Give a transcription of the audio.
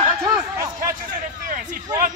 That's catcher's interference. He blocked.